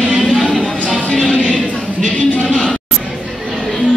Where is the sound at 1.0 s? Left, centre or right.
Left.